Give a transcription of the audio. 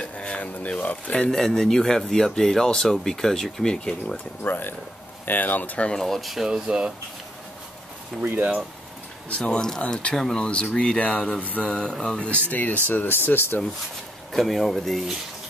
And the new update. And then you have the update also because you're communicating with him. Right. And on the terminal it shows a readout. So on the terminal is a readout of the status of the system coming over the.